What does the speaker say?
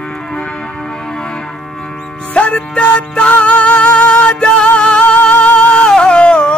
سر تے تاج۔